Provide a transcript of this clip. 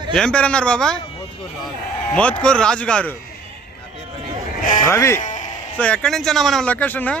ఏం పేరు అన్నారు బాబా? మోత్కూరు రాజు గారు. రవి. సో ఎక్కడి నుంచి అన్నా మనం లొకేషన్?